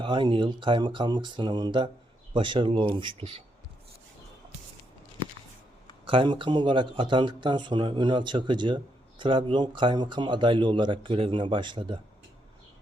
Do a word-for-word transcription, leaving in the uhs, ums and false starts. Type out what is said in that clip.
Aynı yıl kaymakamlık sınavında başarılı olmuştur. Kaymakam olarak atandıktan sonra Ünal Çakıcı, Trabzon Kaymakam Adaylığı olarak görevine başladı.